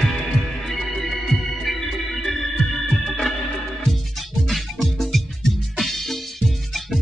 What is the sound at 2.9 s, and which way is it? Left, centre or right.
Organ, centre.